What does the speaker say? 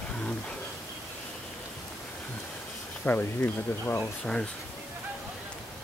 It's fairly humid as well, so.